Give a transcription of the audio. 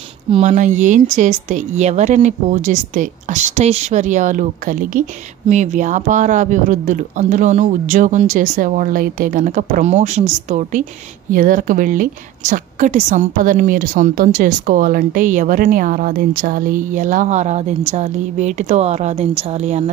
మనం ఏం చేస్తే, ఎవరిని పూజిస్తే అష్టైశ్వర్యాలు కలిగి మీ వ్యాపారాభివృద్ధులు, అందులోనూ ఉద్యోగం చేసేవాళ్ళైతే గనక ప్రమోషన్స్ తోటి ఎదరకు వెళ్ళి చక్కటి సంపదని మీరు సొంతం చేసుకోవాలంటే ఎవరిని ఆరాధించాలి, ఎలా ఆరాధించాలి, వేటితో ఆరాధించాలి అన్న.